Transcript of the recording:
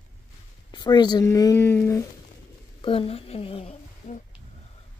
Freezing.